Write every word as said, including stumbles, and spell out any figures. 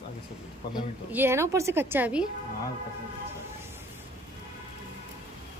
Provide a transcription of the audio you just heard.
पंद्रह मिनट। ये है ना ऊपर से कच्चा अभी। हाँ, ऊपर से कच्चा।